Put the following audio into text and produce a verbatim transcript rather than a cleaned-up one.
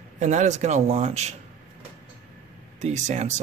And that is gonna launch the Samsung.